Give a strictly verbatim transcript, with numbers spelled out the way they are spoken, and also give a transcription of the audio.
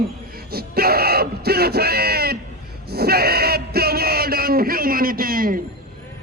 Stop genocide! Save the world and humanity!